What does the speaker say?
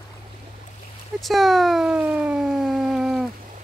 Goed zo.